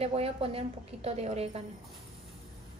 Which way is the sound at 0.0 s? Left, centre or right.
Right.